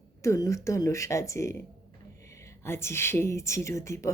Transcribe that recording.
নূতন সাজে। আজি সেই চিরদিবস।